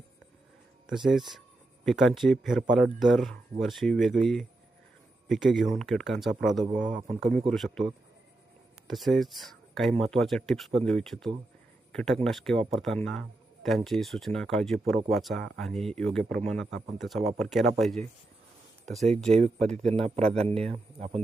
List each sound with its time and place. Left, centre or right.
0.9 s a man's voice: centre
7.3 s a man's voice: right
7.5 s a man's voice: centre
19.3 s a man's voice: right